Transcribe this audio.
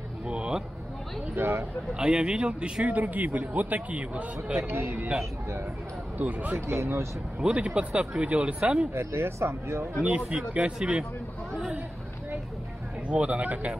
Вот. Да. А я видел, еще и другие были. Вот такие вот. Вот такие вещи, да. Тоже такие носят. Вот эти подставки вы делали сами? Это я сам делал. Нифига себе. Вот она какая.